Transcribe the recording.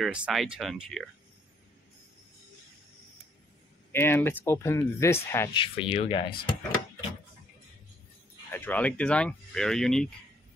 Side turned here. And let's open this hatch for you guys. Hydraulic design, very unique.